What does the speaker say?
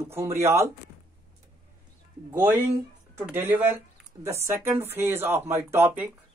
Khumrial, going to deliver the second phase of my topic,